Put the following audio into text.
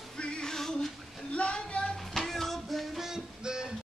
Feel like I feel, baby.